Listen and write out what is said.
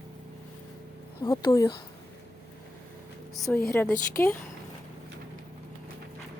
Готую свої грядочки.